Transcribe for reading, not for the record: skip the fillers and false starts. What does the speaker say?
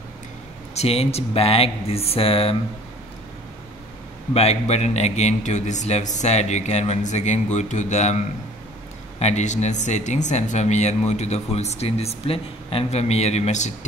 Change back this back button again to this left side. You can once again go to the additional settings, and from here move to the full screen display, and from here you must